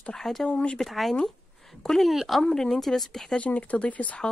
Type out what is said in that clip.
حاجة ومش بتعاني. كل الأمر ان انت بس بتحتاجي انك تضيفي صحاب.